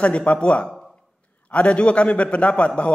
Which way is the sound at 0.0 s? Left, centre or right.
Left.